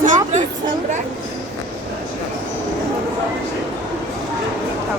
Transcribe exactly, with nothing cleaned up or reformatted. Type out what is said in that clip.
Ne yapıyorsun? Sen bırak.